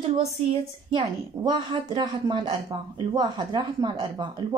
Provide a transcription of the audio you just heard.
الوسيط يعني 1 راحت مع الأربعة، الواحد راحت مع الأربعة.